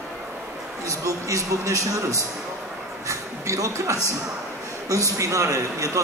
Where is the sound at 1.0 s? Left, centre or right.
Right.